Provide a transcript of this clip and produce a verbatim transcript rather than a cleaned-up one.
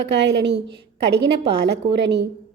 కాయలని, కడిగిన పాలకూరని.